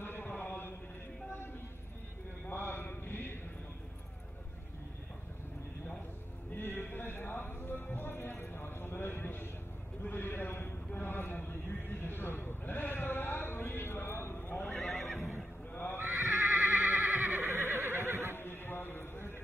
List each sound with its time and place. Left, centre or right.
0.0 s a sound: left
2.5 s chant: left
6.5 s music: left
10.0 s a sound: left
12.0 s sheep: left
14.5 s neigh: left
14.8 s neigh: centre
15.7 s neigh: left
16.0 s neigh: right
17.5 s neigh: right
18.4 s clip-clop: left